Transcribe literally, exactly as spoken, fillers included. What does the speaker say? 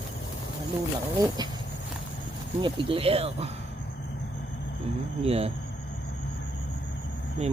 มาดูหลังนี้ เงียบอีกแล้ว อืมเหยื่อ